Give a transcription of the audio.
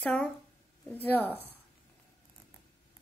Censor.